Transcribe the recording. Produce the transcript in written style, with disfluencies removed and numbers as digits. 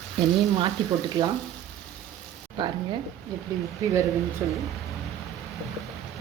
இனியும் மாற்றி போட்டுக்கலாம். பாருங்கள் எப்படி உப்பி வருதுன்னு சொல்லி.